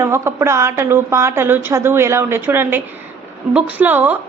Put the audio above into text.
ఒకప్పుడు ఆటలు, పాటలు, చదువు ఎలా ఉండేది చూడండి. బుక్స్లో.